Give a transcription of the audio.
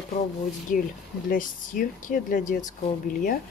Пробовать гель для стирки, для детского белья.